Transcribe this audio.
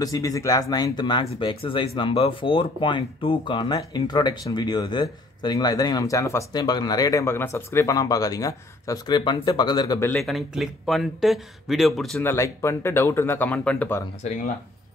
CBSE class 9th maths இப்போ exercise number 4.2க்கான introduction video இது, சரிங்களா? இதை நீங்கள் நம்ம channel first time பார்க்குற, நிறைய டைம் பார்க்குறேன், சப்ஸ்கிரைப் பண்ணாமல் பார்க்காதீங்க. சப்ஸ்கிரைப் பண்ணிட்டு பக்கத்தில் இருக்க பெல் ஐக்கானையும் கிளிக் பண்ணிட்டு வீடியோ பிடிச்சிருந்தா லைக் பண்ணிட்டு டவுட் இருந்தால் கமெண்ட் பண்ணிட்டு பாருங்கள், சரிங்களா?